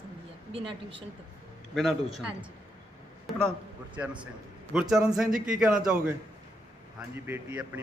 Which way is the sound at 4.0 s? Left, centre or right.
Centre.